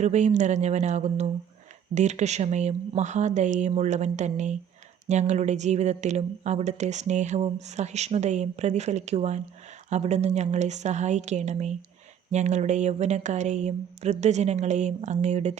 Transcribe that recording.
കൃപയും നിറഞ്ഞവനാകുന്നു. ദീർഘക്ഷമയും മഹാദയയുമുള്ളവൻ തന്നെ. ഞങ്ങളുടെ ജീവിതത്തിലും അവിടുത്തെ സ്നേഹവും സഹിഷ്ണുതയും പ്രതിഫലിക്കുവാൻ അവിടുന്ന് ഞങ്ങളെ സഹായിക്കണമേ. ഞങ്ങളുടെ യൗവനക്കാരെയും വൃദ്ധജനങ്ങളെയും അങ്ങയുടെ.